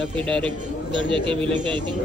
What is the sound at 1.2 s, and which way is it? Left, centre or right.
Speech, centre.